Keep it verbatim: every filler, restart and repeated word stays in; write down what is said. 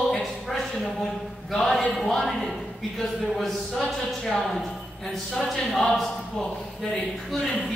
Expression of what God had wanted it, because there was such a challenge and such an obstacle that it couldn't be.